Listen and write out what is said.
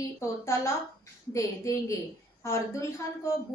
तो तलाक दे देंगे और दुल्हन को।